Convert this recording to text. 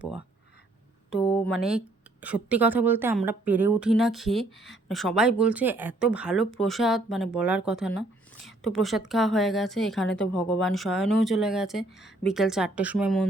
তো মানে সত্যি কথা বলতে আমরা পেরে উঠি না খেয়ে। সবাই বলছে এত ভালো প্রসাদ, মানে বলার কথা না। তো প্রসাদ খাওয়া হয়ে গেছে। এখানে তো ভগবান শয়নেও চলে গেছে। বিকেল 4টের সময়।